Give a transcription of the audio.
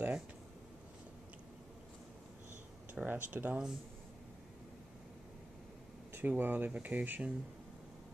Deck. Terastodon. 2 Wild Evocation.